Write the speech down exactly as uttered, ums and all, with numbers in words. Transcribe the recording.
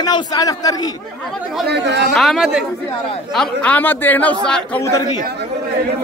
ना उस्ताद अख्तर की आमद, अब आमद देखना उस्ताद कबूतर की।